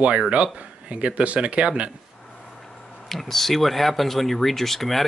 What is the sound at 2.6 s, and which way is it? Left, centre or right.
Speech, centre.